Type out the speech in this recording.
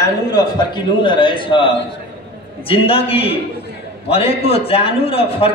जानु र फर्किनु न रहेछ। जिन्दगी भनेको जानु र।